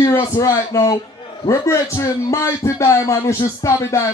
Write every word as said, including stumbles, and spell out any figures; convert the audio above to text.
Serious right now. We're breaking Mighty Diamond, which is Stabby Diamond.